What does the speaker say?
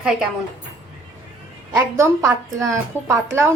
খাই কেমন, একদম পাতলা, খুব পাতলাও।